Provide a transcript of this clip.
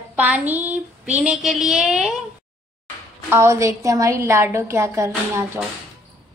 पानी पीने के लिए। आओ देखते हैं हमारी लाडो क्या कर रही है। आ जाओ।